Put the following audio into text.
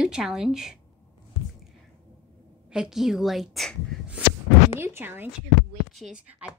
Challenge. Heck you light. A new challenge, which is I